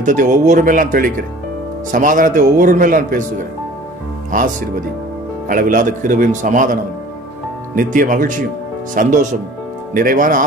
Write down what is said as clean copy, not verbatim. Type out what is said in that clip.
ரத்தத்தை ஒவ்வொரு மேல் நான் தெளிக்கிறேன். சமாதானத்தை ஒவ்வொரு மேல் நான் பேசுகிறேன். ஆசீர்வதி. அளவில்லாத கிருபையும் சமாதானமும் நித்திய மகிழ்ச்சியும் சந்தோஷமும் நிறைவான.